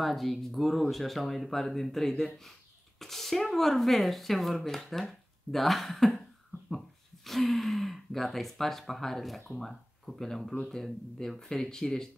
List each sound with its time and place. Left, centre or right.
0.0 s speech: centre
7.2 s speech: centre